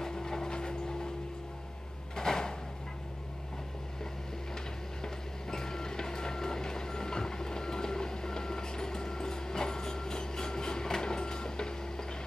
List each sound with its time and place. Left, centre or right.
0.0 s vehicle: centre
2.1 s a sound: centre
5.0 s vehicle: centre